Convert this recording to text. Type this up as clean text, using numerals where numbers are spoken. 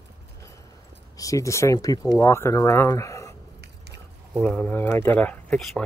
See the same people walking around. Hold on, I gotta fix my